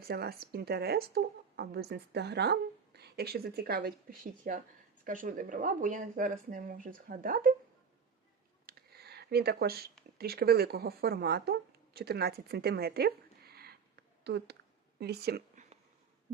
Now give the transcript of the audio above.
Взяла з Пінтересту або з Інстаграму. Якщо зацікавить, пишіть, я скажу, де брала, бо я зараз не можу згадати. Він також трішки великого формату, 14 см. Тут 8.